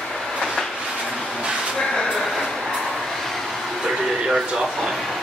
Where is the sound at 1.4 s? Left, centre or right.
Centre.